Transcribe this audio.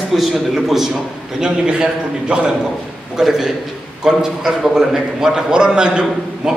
Disposition de l'opposition, te ñoom ñu ngi xeex pour ñu jox leen ko. Bu ko defee kon ci xeex boobu la nekk, moo tax waroon naa ñëw moom.